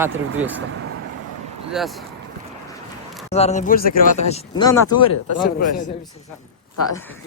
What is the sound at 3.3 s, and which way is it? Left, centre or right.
Speech, centre.